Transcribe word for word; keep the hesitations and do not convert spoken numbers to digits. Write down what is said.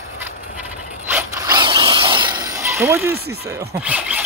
넘어질 수 있어요.